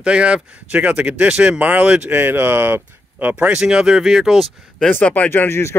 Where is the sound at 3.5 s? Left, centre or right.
Centre.